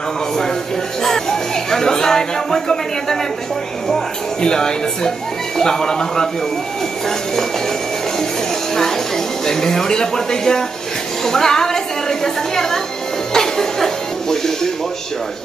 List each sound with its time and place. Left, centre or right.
1.0 s speech: centre
8.7 s a sound: centre
11.2 s music: centre